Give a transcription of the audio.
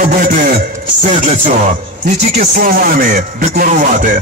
Робити все для цього. Не тільки словами декларувати.